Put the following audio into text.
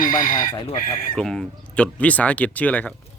บ้านทางสายลวดครับ กลุ่มจดวิสาหกิจชื่ออะไรครับ